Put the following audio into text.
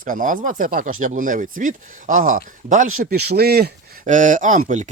Назва, це також яблуневий цвіт. Ага, далі пішли ампельки.